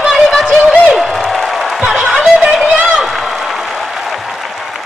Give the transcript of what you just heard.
हमारी बची हुई, पढ़ा ली बेटियां।